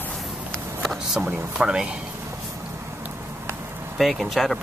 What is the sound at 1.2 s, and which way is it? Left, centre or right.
Speech, centre.